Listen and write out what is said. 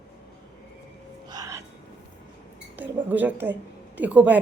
तर बघू शकताय, ती खूप.